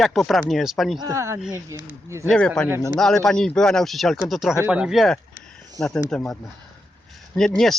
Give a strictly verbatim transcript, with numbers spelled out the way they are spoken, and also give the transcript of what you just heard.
Jak poprawnie jest pani? A, nie wiem. Nie, Nie wie pani, no, no ale pani była nauczycielką, to trochę Była. Pani wie na ten temat. No. Nie, nie.